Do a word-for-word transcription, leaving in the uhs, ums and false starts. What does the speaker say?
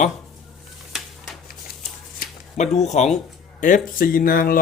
มาดูของ เอฟ ซี นาง